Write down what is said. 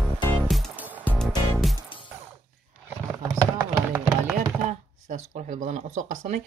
Markaasaa walaalahayga qaaliyaadka, sidaas quruxda badan aan usoo qasanay.